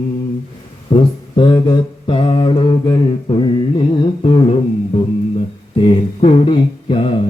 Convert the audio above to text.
പുസ്തകത്താളുകൾക്കുള്ളിൽ തുളുമ്പുന്ന തേൻ കുടിക്കാൻ.